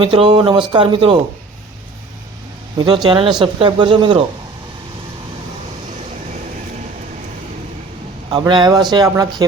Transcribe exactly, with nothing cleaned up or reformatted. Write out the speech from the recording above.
મિત્રો નમસ્કાર મિત્રો. મિત્રો, ચેનલને સબસ્ક્રાઈબ કરજો. મિત્રો, આપણે આવ્યા છે આપણા.